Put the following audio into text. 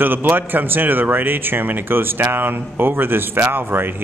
So the blood comes into the right atrium and it goes down over this valve right